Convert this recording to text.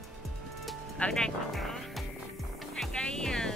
Ở đây có hai cái.